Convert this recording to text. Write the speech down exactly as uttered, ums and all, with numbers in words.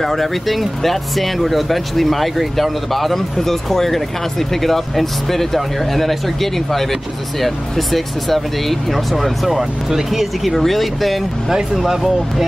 Out everything, that sand would eventually migrate down to the bottom because those koi are gonna constantly pick it up and spit it down here, and then I start getting five inches of sand to six to seven to eight, you know, so on and so on. So the key is to keep it really thin, nice and level, and